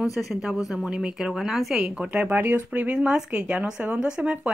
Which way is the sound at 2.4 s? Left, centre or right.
Right.